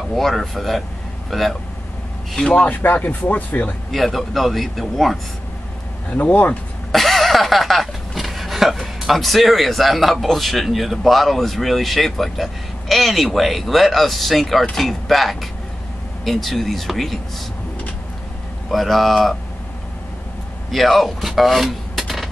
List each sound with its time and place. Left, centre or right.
0.1 s speech: centre
2.4 s speech: centre
2.8 s speech: left
3.9 s speech: centre
6.0 s speech: left
6.9 s speech: centre
18.7 s speech: centre
20.7 s speech: centre